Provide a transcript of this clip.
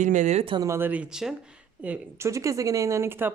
Bilmeleri, tanımaları için. Çocuk Gezegeni Yayınları'nın kitap.